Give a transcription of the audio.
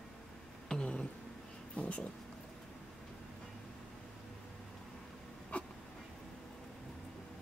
And then, let me see.